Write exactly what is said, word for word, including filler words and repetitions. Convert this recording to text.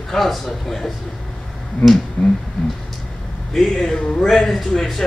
Consequences. Mm, mm, mm. Be ready to accept.